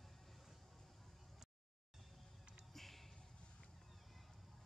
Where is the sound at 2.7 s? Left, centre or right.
Centre.